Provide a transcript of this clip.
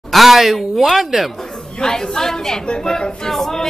I want them. I want them to.